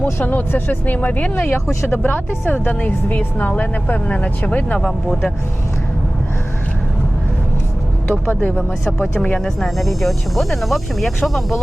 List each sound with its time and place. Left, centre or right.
0.0 s speech: left
4.9 s speech: centre
8.3 s speech: left
9.1 s speech: centre
9.6 s speech: centre